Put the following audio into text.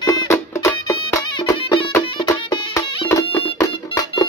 (no speech)